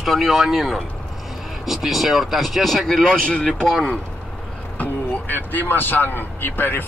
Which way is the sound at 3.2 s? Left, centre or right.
Centre.